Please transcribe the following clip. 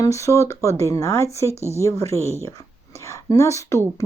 711 євреїв. Наступні.